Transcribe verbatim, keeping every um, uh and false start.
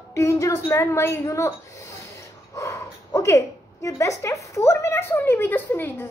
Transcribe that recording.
Dangerous, man. My, you know. Okay, your best time four minutes only. We just finished this.